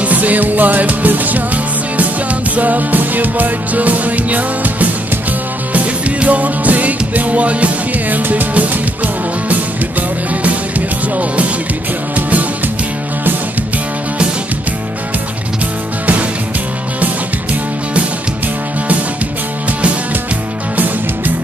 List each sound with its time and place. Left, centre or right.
0.0 s music: right
11.1 s music: right